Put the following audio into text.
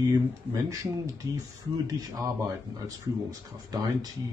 Menschen, die für dich arbeiten als Führungskraft, dein Team,